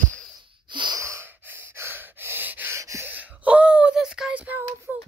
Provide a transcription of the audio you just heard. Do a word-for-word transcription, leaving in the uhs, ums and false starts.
Oh, this guy's powerful.